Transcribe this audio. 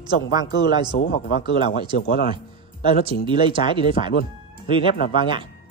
Dòng vang cơ lai số hoặc vang cơ nào ngoại trường có dòng này. Đây nó chỉnh delay trái delay phải luôn. Relep là vang nhại.